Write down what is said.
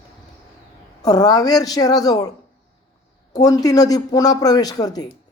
रावेर शहराजवळ कोणती नदी पुन्हा प्रवेश करते?